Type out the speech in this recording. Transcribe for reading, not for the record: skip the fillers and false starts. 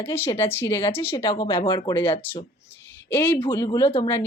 সেটা ছিঁড়ে গেছে, সেটাকে ব্যবহার করে যাচ্ছ। এই ভুলগুলো তোমরা।